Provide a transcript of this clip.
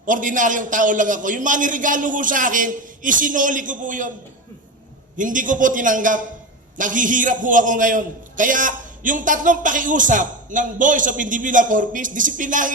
Ordinaryong tao lang ako. Yung mga niregalo ko sa akin, isinoli ko po yun. Hindi ko po tinanggap. Naghihirap po ako ngayon. Kaya yung tatlong pakiusap ng Voice of Individual for Peace, disiplinahin.